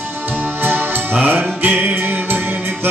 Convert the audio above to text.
I'd give anything.